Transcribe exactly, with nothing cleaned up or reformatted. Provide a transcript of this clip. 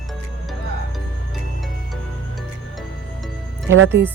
ఇలా తీసి.